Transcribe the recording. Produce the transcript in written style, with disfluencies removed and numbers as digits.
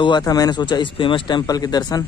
हुआ था, मैंने सोचा इस फेमस टेम्पल के दर्शन।